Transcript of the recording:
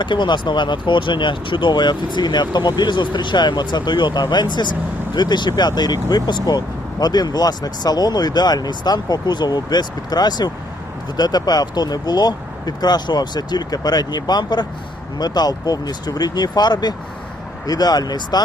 У нас нове надходження, чудовий офіційний автомобіль. Зустрічаємо, це Toyota Avensis, 2005 рік випуску, один власник салону, ідеальний стан по кузову без підкрасів. В ДТП авто не було, підкрашувався тільки передній бампер, метал повністю в рідній фарбі, ідеальний стан.